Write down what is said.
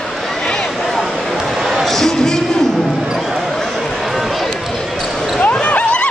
CP.